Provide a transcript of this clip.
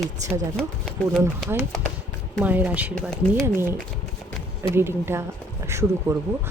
ইচ্ছা যেন পূরণ হয়। মায়ের আশীর্বাদ নিয়ে আমি রিডিংটা শুরু করব।